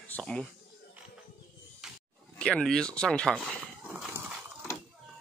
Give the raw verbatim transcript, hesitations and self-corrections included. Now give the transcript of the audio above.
扫墓。电驴上场。